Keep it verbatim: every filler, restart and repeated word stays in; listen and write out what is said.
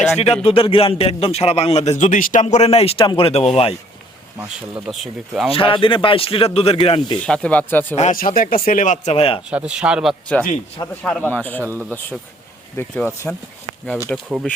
বাইশ লিটার দুধের গ্যারান্টি একদম সারা বাংলাদেশ। যদি স্টাম্প করে নেয় স্টাম্প করে দেবো ভাই। মাশাআল্লাহ দর্শক দেখতে আমার সারাদিনে বাইশ লিটার দুধের গ্যারান্টি। সাথে বাচ্চা আছে ভাই? হ্যাঁ, সাথে একটা ছেলে বাচ্চা ভাইয়া। সাথে ষাঁড় বাচ্চা। জি, সাথে ষাঁড় বাচ্চা। মাশাআল্লাহ দর্শক দেখতে পাচ্ছেন গাভীটা খুবই।